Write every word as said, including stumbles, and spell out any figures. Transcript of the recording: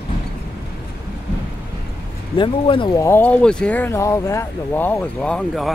Remember when the wall was here and all that? The wall was long gone.